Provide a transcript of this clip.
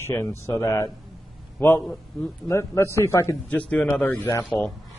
So that, well, let's see if I could just do another example.